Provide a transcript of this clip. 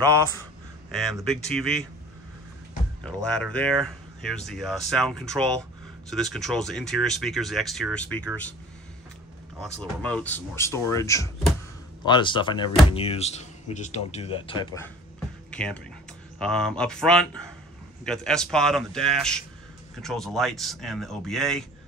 Off, and the big TV. Got a ladder there. Here's the sound control. So this controls the interior speakers, the exterior speakers. Lots of little remotes, more storage. A lot of stuff I never even used. We just don't do that type of camping. Up front, we got the S-Pod on the dash, controls the lights and the OBA.